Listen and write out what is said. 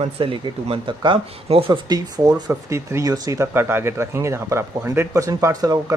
Month से लेके 2 month तक का वो 54 53 USD तक का टारगेट रखेंगे, जहां पर आपको 100% पार्ट सेल।